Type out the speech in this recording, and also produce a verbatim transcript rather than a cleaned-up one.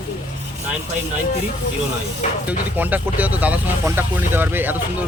Nine five nine three zero nine. কেউ যদি contact করতে হয় তো দাদার সঙ্গে কন্ট্যাক্ট করে নিতে পারবে। এত সুন্দর।